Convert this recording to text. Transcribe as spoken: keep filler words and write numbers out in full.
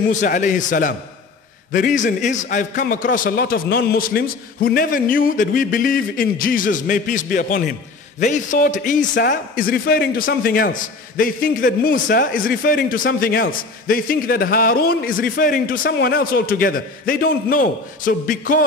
Musa alayhi salam? The reason is I've come across a lot of non-Muslims who never knew that we believe in Jesus, may peace be upon him. They thought Isa is referring to something else. They think that Musa is referring to something else. They think that Harun is referring to someone else altogether. They don't know. So because